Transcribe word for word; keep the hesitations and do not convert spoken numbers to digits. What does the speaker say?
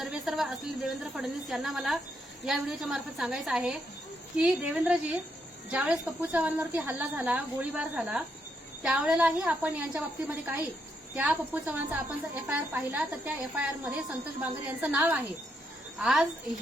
सर्वेसर्वा असलेले देवेंद्र फडणवीस यांना मला या व्हिडिओच्या मार्फत सांगायचं आहे की देवेंद्रजी, ज्यावेळेस पप्पू चव्हाणवरती हल्ला झाला, गोळीबार झाला, त्यावेळेलाही आपण यांच्या बाबतीमध्ये काही त्या पप्पू चव्हाणचा आपण जर F I R पाहिला तर त्या F I R मध्ये संतोष बांगर यांचं नाव आहे. आज.